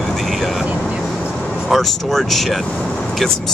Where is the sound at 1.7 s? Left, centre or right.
Centre.